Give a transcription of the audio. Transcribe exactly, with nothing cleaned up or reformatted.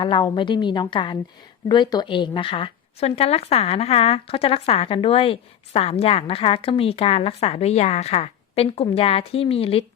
เราไม่ได้มีน้องการด้วยตัวเองนะคะ ส่วนการรักษานะคะเขาจะรักษากันด้วย สาม อย่างนะคะ ก็มีการรักษาด้วยยาค่ะ เป็นกลุ่มยาที่มีฤทธิ์